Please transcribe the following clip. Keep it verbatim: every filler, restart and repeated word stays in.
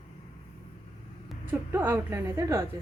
చుట్టూ అవుట్లైన్ అయితే డ్రా చేస్తాం.